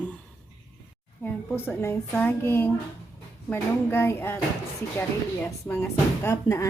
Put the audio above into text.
Yan, puso ng saging, malunggay at sigarilyas, mga sangkap na.